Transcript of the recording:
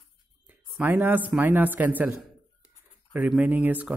Minus minus cancel, remaining is cos.